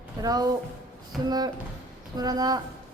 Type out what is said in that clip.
19, 20, 21.